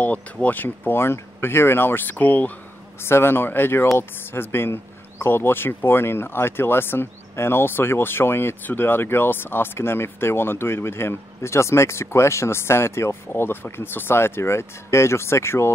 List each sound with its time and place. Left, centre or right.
0.0 s speech: left
3.0 s speech: left